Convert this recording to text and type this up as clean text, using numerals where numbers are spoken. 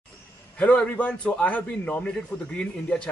Hello everyone, so I have been nominated for the Green India